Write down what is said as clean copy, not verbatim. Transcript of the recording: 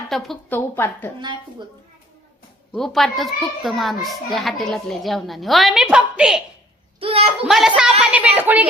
फुकत उपार्ट. नाही फुगत. उपार्टच फुकत माणूस त्या हॉटेलातल्या जेवणाने. होय, मी फुकते. तू नाही फुगत. मला सापाने बेंडकुळी.